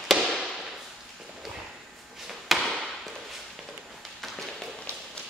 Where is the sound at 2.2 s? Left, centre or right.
Centre.